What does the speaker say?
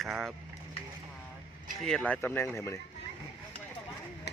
ครับ ที่เฮ็ดหลายตำแหน่งแท้มื้อนี้